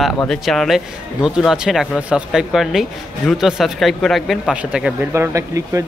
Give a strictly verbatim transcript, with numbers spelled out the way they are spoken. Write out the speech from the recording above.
আমাদের চ্যানেলে নতুন আছেন, এখনও সাবস্ক্রাইব করেননি, দ্রুত সাবস্ক্রাইব করে রাখবেন, পাশে থাকা বেল বাটনটা ক্লিক করে।